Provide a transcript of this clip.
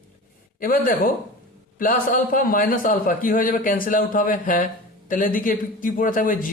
এবার দেখো, plus alpha minus alpha কি হয়ে যাবে? ক্যান্সেল আউট হবে। হ্যাঁ, তাহলে এদিকে কি পড়ে থাকবে?